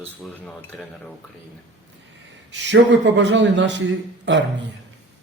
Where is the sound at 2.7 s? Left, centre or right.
Right.